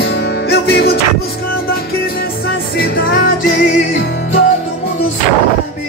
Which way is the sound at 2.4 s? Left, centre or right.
Left.